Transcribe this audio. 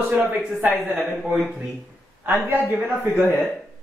Question of exercise 11.3, and we are given a figure here.